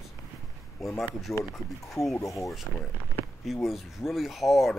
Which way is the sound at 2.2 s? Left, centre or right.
Left.